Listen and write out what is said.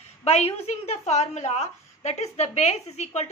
By using the formula, that is the base is equal to